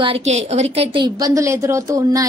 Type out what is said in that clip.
వారికి ఎవరికైతే ఇబ్బందులు ఎదురవుతూ ఉన్నాయో.